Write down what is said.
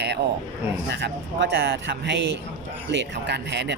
ออก อืม นะครับ ก็จะทำให้ rate ของการแพ้เนี่ย